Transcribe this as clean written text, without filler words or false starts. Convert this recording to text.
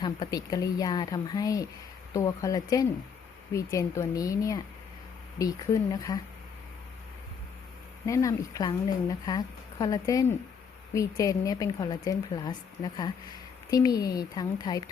ทำปฏิกิริยาทำให้ตัวคอลลาเจน วีเจนตัวนี้เนี่ย ดีขึ้นนะคะ แนะนำอีกครั้งหนึ่งนะคะคอลลาเจน วีเจนเนี่ยเป็นคอลลาเจน plus นะคะ ที่มีทั้ง type